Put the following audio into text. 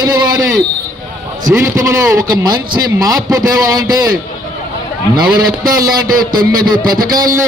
పేదవాడి జీవితంలో ఒక మంచి మార్పు తేవాలంటే నవరత్నాలు లాంటి 9 పథకాల్ని.